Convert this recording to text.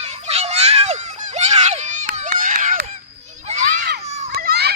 ไปเลย เย้ เย้ เอาเลย